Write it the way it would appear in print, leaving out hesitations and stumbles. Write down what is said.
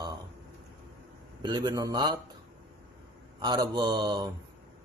Believe it or not, out of